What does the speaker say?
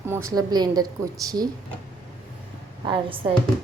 মশলা Blender করছি। আর সাইডে।